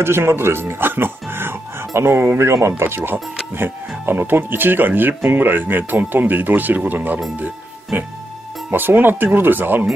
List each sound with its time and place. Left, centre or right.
0.0 s speech: right